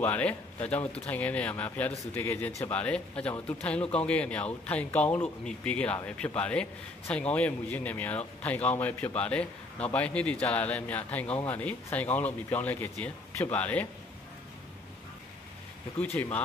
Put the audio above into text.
ပါတယ်။ဒါကြောင့်သူထိုင်ခဲ့တဲ့နေရာမှာဘုရားတဆူတည်ခဲ့ခြင်းဖြစ်ပါတယ်။အဲကြောင့်သူထိုင်လို့ကောင်းခဲ့တဲ့နေရာကိုထိုင်ကောင်းလို့အမည်ပေးခဲ့တာပဲဖြစ်ပါတယ်။ဆိုင်ကောင်းရဲ့မူရင်းနာမည်ကတော့ထိုင်ကောင်းပဲဖြစ်ပါတယ်။နောက်ပိုင်းနှစ်တွေကြာလာတဲ့အမျှထိုင်ကောင်းကနေဆိုင်ကောင်းလို့အမည်ပြောင်းလဲခဲ့ခြင်းဖြစ်ပါတယ်။ယခုချိန်မှာ